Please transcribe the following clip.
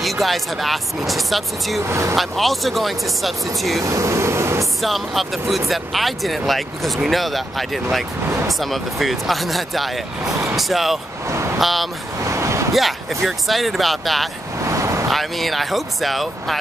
You guys have asked me to substitute. I'm also going to substitute some of the foods that I didn't like, because we know that I didn't like some of the foods on that diet. So, yeah, if you're excited about that, I mean, I hope so.